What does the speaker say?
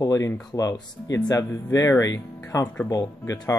Pull it in close. It's a very comfortable guitar.